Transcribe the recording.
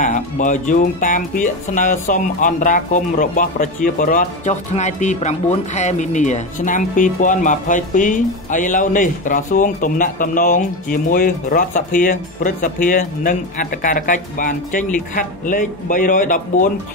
បើយោងតាមពាក្យស្នើសុំអន្តរាគមន៍របស់ប្រជាពលរដ្ឋ ចុះថ្ងៃទី9ខែមីនា ឆ្នាំ2022 ឥឡូវនេះក្រសួងទំនាក់ទំនងជាមួយរដ្ឋសភា ព្រឹទ្ធសភា និងអធិការកិច្ចបានចេញលិខិតលេខ314។